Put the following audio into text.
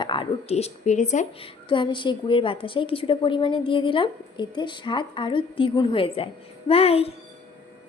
আরও টেস্ট বেড়ে যায়। তো আমি সেই গুড়ের বাতাসাই কিছুটা পরিমাণে দিয়ে দিলাম, এতে স্বাদ আরও দ্বিগুণ হয়ে যায়। বাই।